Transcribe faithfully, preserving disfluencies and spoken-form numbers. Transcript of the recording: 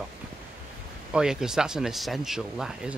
Oh yeah, because that's an essential, that, isn't